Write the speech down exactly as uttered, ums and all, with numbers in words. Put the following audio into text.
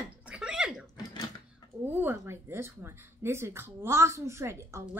It's Commander. Oh, I like this one. This is Colossal Shredder.